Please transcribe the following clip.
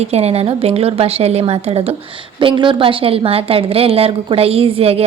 ಅದಕ್ಕೇ ನಾನು ಬೆಂಗಳೂರು ಭಾಷೆಯಲ್ಲಿ ಮಾತಾಡೋದು. ಬೆಂಗಳೂರು ಭಾಷೆಯಲ್ಲಿ ಮಾತಾಡಿದ್ರೆ ಎಲ್ಲರಿಗೂ ಕೂಡ ಈಸಿಯಾಗಿ.